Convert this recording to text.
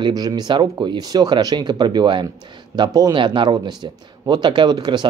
либо же мясорубку и все хорошенько пробиваем до полной однородности. Вот такая вот красота.